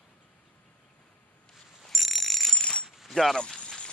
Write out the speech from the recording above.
Got him.